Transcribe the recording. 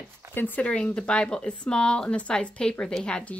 Considering the Bible is small and the size paper they had to